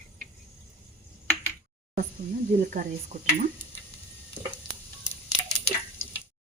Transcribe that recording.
ఒక స్పూను జీలకర్ర వేసుకుంటున్నా.